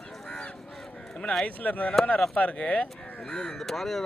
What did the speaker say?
என்ன ஐஸில் இருந்ததுனால தானே ரஃப்பாக இருக்கு. இல்லை, இந்த பாறையை.